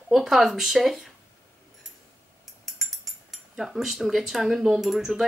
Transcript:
O tarz bir şey. Yapmıştım geçen gün, dondurucuda.